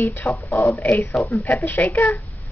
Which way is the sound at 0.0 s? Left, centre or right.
Left.